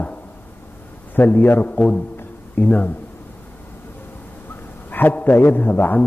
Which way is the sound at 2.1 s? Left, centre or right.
Left.